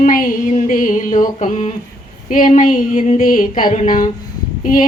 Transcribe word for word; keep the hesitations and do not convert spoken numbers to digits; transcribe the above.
ఏమైంది లోకం, ఏమైంది కరుణ?